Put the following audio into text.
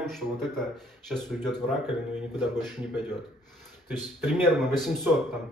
Что вот это сейчас уйдет в раковину и никуда больше не пойдет. То есть примерно 800, там,